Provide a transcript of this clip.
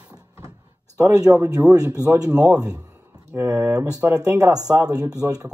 História de obra de hoje, episódio 9. É uma história até engraçada de um episódio que